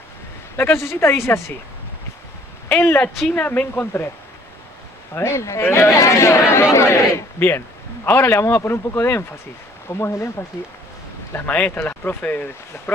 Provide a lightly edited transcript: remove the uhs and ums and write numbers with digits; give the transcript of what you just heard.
La cancioncita dice así. En la China me encontré. A ver. En la China me encontré. Bien, ahora le vamos a poner un poco de énfasis. ¿Cómo es el énfasis? Las maestras, las profes.